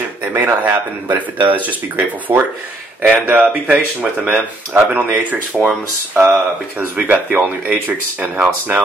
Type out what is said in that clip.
It may not happen, but if it does, just be grateful for it. And be patient with them, man. I've been on the Atrix forums because we've got the all-new Atrix in-house now.